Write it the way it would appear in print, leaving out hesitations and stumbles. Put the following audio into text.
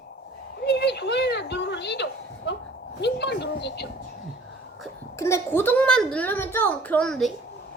근데 왜 좋아요 누를 일이 없어? 구독만 누르겠죠. 근데 구독만 누르면 좀 그런데.